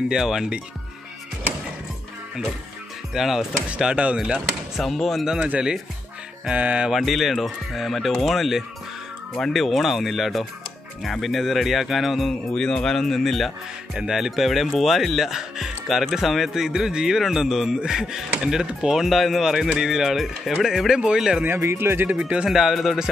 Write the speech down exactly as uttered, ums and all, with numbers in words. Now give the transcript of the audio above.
India വണ്ടി ഉണ്ടോ, ഇതാണ് അവസ്ഥ. സ്റ്റാർട്ടാവുന്നില്ല. സംഭവം എന്താണെന്ന് വെച്ചാൽ വണ്ടിയിലേ ഉണ്ടോ മറ്റേ ഓണല്ലേ, വണ്ടി ഓണാവുന്നില്ല കേട്ടോ. ഞാൻ പിന്നെ ഇത് റെഡിയാക്കാനോ ഒന്നും ഊരി നോക്കാനൊന്നും നിന്നില്ല. എന്തായാലും ഇപ്പോൾ എവിടെയും പോകാനില്ല. കറക്റ്റ് സമയത്ത് ഇതിലും ജീവനുണ്ടെന്ന് തോന്നുന്നു. എൻ്റെ അടുത്ത് പോകണ്ട എന്ന് പറയുന്ന രീതിയിലാണ്. എവിടെ എവിടെയും പോയില്ലായിരുന്നു. ഞാൻ വീട്ടിൽ വെച്ചിട്ട് പിറ്റേ ദിവസം രാവിലെ തൊട്ട്.